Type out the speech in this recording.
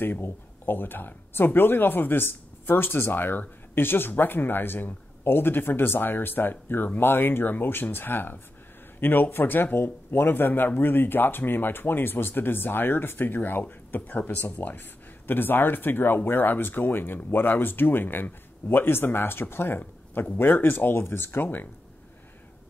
Stable all the time. So building off of this first desire is just recognizing all the different desires that your mind, your emotions have. You know, for example, one of them that really got to me in my 20s was the desire to figure out the purpose of life, the desire to figure out where I was going and what I was doing and what is the master plan. Like, where is all of this going?